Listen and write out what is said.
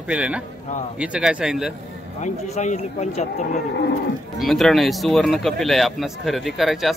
कपिल आहे ना? हा. हिचं काय सांगितलं? 80 सांगितले, 75 ला देऊ. मित्रांनो, हे सुवर्ण कपिल आहे. आपणास खरेदी करायची.